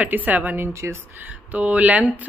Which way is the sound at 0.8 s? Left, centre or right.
Right.